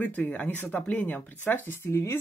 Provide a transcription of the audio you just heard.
Они с отоплением, представьте, с телевизором.